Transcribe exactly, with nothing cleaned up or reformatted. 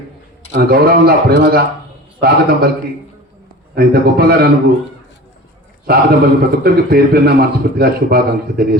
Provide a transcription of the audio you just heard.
గౌరవంగా, ప్రేమగా స్వాగతం పలికి, ఇంత గొప్పగా నన్ను స్వాగతం పలికి ప్రతి ఒక్కరికి పేరు పేరున మనస్ఫూర్తిగా శుభాకాంక్షలు తెలియజేస్తున్నాను.